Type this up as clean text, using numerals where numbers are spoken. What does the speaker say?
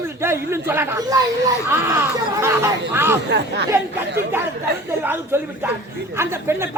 இல்லைன்னு சொல்லடா. என் கட்சிக்காரர் தெளிவாக சொல்லிவிட்டார். அந்த பெண்ணை.